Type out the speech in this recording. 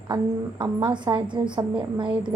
అమ్మ సాయంత్రం సమయం 5.